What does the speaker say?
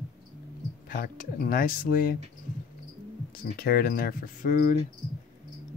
Packed nicely. Some carrot in there for food.